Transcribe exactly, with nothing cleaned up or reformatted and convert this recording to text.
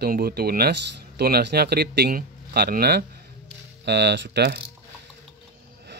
Tumbuh tunas, tunasnya keriting karena eh, sudah.